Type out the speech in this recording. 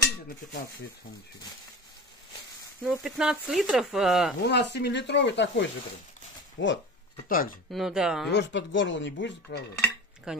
На 15 литров ничего. Ну, 15 литров. Ну, у нас 7-литровый такой же, блин. Вот, вот так же. Ну да. Его же под горло не будешь заправлять. Конечно.